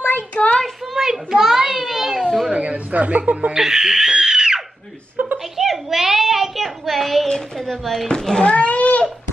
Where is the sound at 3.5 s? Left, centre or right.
Centre.